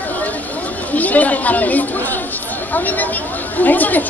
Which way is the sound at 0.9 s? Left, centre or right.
Centre.